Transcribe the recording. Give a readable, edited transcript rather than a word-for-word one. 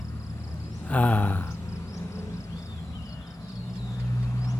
Ah.